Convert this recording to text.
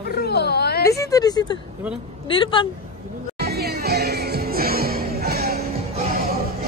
Di situ, di situ. Gimana? Di depan.